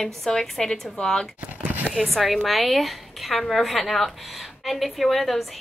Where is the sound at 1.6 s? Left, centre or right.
Right.